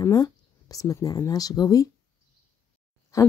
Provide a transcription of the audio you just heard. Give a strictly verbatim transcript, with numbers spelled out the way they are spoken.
بس ما تنعمهاش قوي.